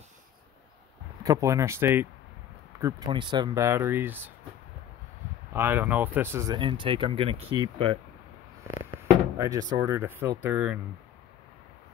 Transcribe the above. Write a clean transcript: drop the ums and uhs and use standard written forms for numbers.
A couple Interstate Group 27 batteries. I don't know if this is the intake I'm gonna keep, but I just ordered a filter and